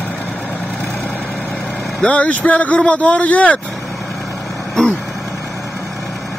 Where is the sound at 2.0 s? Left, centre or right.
Centre.